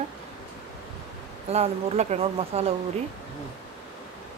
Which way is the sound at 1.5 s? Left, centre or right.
Right.